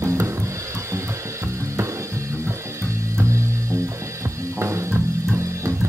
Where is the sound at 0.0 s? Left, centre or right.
Right.